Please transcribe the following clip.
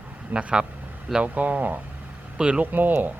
นะครับ แล้วก็ ปืนลูกโม่